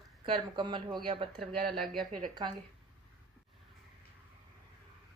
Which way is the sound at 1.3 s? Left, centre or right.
Centre.